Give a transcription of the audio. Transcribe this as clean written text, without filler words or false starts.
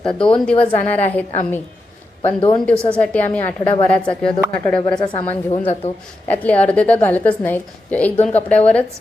तर 2 दिवस जाणार आहेत आम्ही, पण 2 दिवसासाठी आम्ही आठवडाभराचा किंवा 2 आठवड्याभराचा सामान घेऊन जातो. त्यातले अर्धे तर घालतच नाहीत, किंवा एक दोन कपड्यावरच.